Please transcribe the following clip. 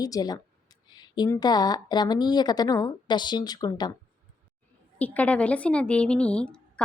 జలం. ఇంత రమణీయకతను దర్శించుకుంటాం. ఇక్కడ వెలసిన దేవిని.